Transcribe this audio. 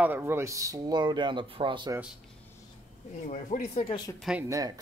That really slowed down the process. Anyway, what do you think I should paint next?